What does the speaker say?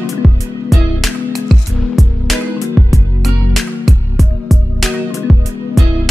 (no speech)